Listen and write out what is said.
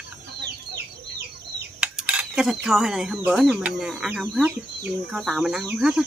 Cái thịt kho này hôm bữa nào mình ăn không hết, mình kho tàu mình ăn không hết á.